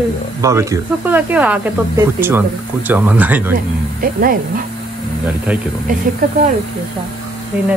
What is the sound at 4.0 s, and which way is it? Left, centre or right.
Speech, right.